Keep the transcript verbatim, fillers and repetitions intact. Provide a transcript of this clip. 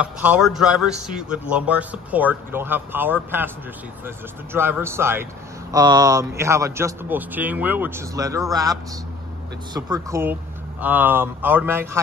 Power driver's seat with lumbar support. You don't have power passenger seats, that's just the driver's side. Um, you have adjustable steering wheel, which is leather wrapped. It's super cool. Um, automatic high.